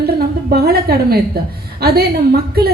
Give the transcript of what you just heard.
ನಮ್ದು ಬಹಳ ಕಡಿಮೆ ಇತ್ತು. ಅದೇ ನಮ್ಮ ಮಕ್ಕಳ.